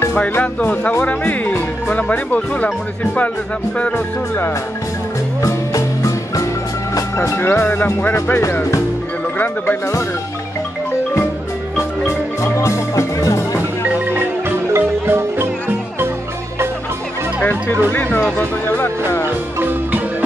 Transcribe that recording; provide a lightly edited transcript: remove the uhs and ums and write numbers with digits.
Bailando Sabor a Mí con la Marimba Usula Municipal de San Pedro Sula, la ciudad de las mujeres bellas y de los grandes bailadores. El Pirulino con Doña Blanca.